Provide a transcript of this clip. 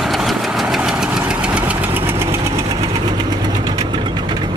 (no speech)